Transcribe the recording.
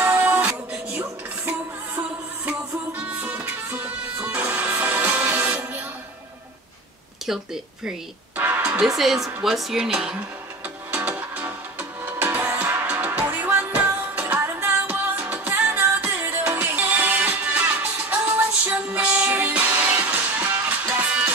You fool, fool, fool, fool, fool, fool. Killed it, period. This is What's Your Name? 우리와 너 아름다워 단어들도. Oh, what's your name?